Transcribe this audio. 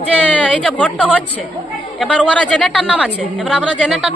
যে এই যে ভোটটা হচ্ছে, এবার ওরা জেনারেটর নাম আছে, এবার আমরা জেনারেটর।